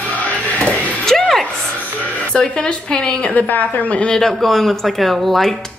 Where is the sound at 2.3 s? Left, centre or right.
Centre.